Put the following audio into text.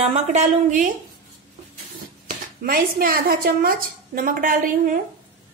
नमक डालूंगी। मैं इसमें आधा चम्मच नमक डाल रही हूँ।